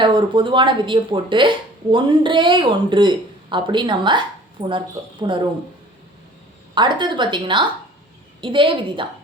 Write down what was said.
ஒரு பொதுவான விதியை போட்டு ஒன்றே ஒன்று அப்படி நம்ம புணரும். அடுத்தது பார்த்திங்கன்னா இதே விதி தான்.